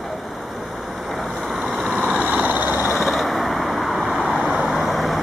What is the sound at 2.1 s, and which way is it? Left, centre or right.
Frog, centre.